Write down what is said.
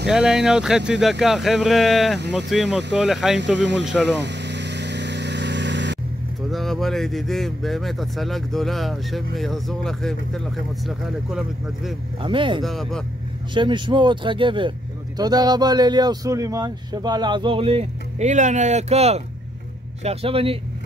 יאללה, הנה עוד חצי דקה, חבר'ה, מוציאים אותו לחיים טובים ולשלום. תודה רבה לידידים, באמת הצלה גדולה, השם יעזור לכם, ייתן לכם הצלחה לכל המתנדבים. אמן. תודה רבה. השם ישמור אותך גבר. תודה רבה לאליהו סולימן שבא לעזור לי. אילן היקר, שעכשיו אני...